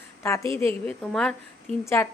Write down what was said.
তাতেই দেখবে তোমার 3-4।